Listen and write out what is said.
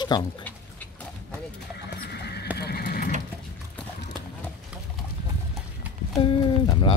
Tank. Nem.